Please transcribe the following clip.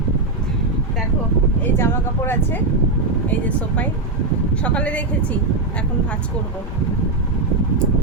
দেখো এই জামা কাপড় আছে, এই যে সোফায় সকালে রেখেছি, এখন ভাঁজ করব।